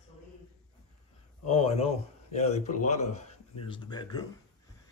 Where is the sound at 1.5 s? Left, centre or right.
Left.